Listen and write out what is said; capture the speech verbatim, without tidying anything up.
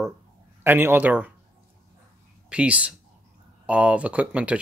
Any other piece of equipment that